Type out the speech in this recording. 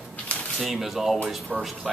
Team is always first class.